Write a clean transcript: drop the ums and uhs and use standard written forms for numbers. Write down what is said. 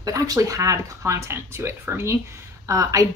but actually had content to it for me. I